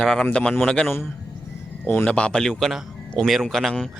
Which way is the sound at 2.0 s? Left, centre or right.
Centre.